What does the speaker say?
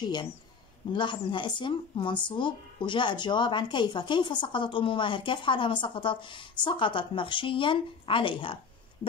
بنلاحظ انها اسم منصوب وجاءت جواب عن كيف. كيف سقطت أم ماهر؟ كيف حالها ما سقطت؟ سقطت مغشيا عليها.